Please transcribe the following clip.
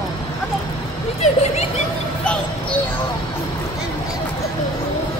Okay. Thank you.